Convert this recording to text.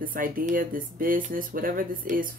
This idea, this business, whatever this is.